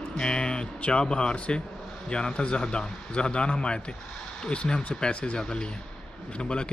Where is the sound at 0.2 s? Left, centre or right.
Left.